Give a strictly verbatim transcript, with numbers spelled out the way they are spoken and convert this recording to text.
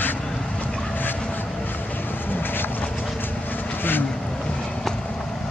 (no speech)